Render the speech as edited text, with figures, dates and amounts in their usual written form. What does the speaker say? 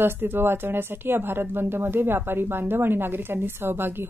अस्तित्व वाचवण्यासाठी या भारत बंदमध्ये व्यापारी बांधव आणि नागरिकांनी सहभागी.